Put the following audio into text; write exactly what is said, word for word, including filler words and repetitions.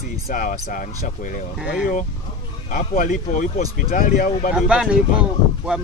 Sawa sawa, nishakuelewa. Kwa hiyo hapo alipo yupo hospitali au bado yupo? Hapana, yupo kwa.